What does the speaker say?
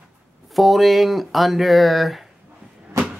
Folding under.